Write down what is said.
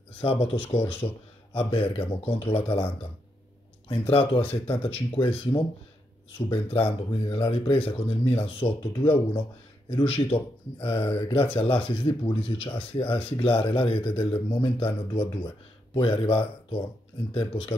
Sabato scorso a Bergamo contro l'Atalanta. È entrato al 75esimo, subentrando quindi nella ripresa con il Milan sotto 2-1, è riuscito, grazie all'assist di Pulisic, a siglare la rete del momentaneo 2-2. Poi è arrivato in tempo scaduto.